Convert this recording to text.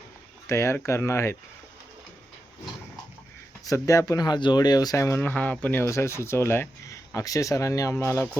तयार करणार आहेत. सध्या आपण हा जोड व्यवसाय म्हणून हा आपण व्यवसाय सुचवला आहे. अक्षय सरांनी आम्हाला खूप.